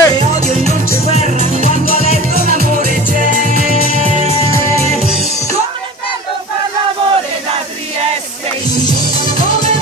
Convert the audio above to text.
Odio e non c'è guerra, quando a letto l'amore c'è. Com'è bello far l'amore da Trieste. Come